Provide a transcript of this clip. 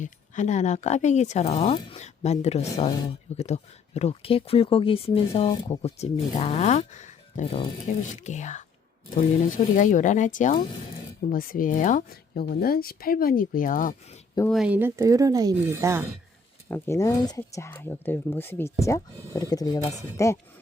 하나하나 까베기처럼 만들었어요. 여기도 이렇게 굴곡이 있으면서 고급집니다. 이렇게 보실게요. 돌리는 소리가 요란하죠? 이 모습이에요. 요거는 18번이고요. 요 아이는 또 요런 아이입니다. 여기는 살짝 여기도 모습이 있죠? 이렇게 돌려봤을 때.